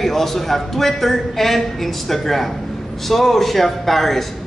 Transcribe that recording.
We also have Twitter and Instagram. So, Chef Paris,